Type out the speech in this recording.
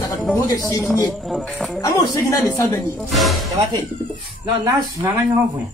Ta ka dugukolo kɛ 8 ye. An b'o 8nan de sanfɛ nin ye. Jabate, non, n'a sunna an ka ɲɔgɔn bonya.